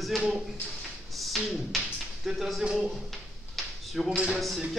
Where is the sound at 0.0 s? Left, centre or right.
Centre.